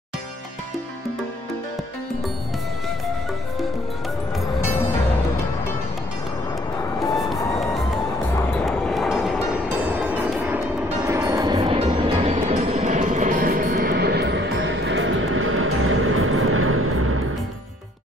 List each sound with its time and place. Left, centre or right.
8.3 s music: centre
8.6 s vehicle: centre
11.6 s music: right